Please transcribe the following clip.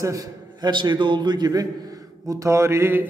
Her şeyde olduğu gibi bu tarihi.